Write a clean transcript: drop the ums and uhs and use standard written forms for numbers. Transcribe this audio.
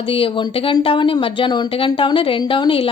అది 1 గంట అవని, మధ్యాహ్నం 1 గంట అవని, 2 అవని, ఇలా.